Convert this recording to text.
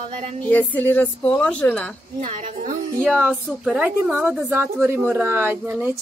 Jesi li raspoložena? Naravno. Ja, super. Ajde malo da zatvorimo radnja, neće.